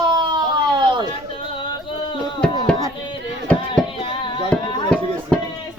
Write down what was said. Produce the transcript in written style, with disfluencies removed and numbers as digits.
জায়গা মতো এসে গেছে।